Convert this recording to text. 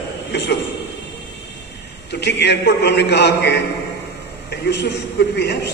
यूसुफ। तो ठीक एयरपोर्ट पर हमने कहा कि यूसुफ, could we have